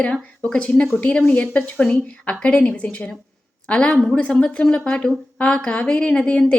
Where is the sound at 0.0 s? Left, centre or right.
Left.